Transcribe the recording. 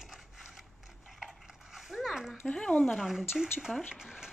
Bunlar mı? Aha, onlar anneciğim, çıkar.